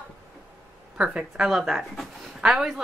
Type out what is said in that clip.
Perfect. I love that. I always love